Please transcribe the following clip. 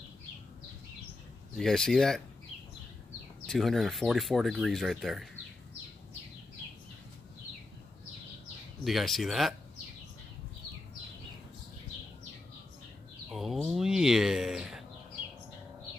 You guys see that? 244 degrees right there. Do you guys see that? Oh yeah.